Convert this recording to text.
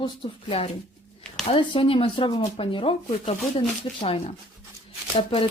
Капусту в клярі. Але сьогодні ми зробимо паніровку, яка буде незвичайна. Та перед